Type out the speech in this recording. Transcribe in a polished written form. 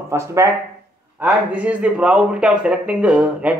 First bag, and this is the probability of selecting red.